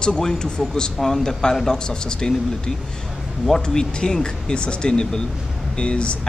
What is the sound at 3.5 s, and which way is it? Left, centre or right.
Speech, centre.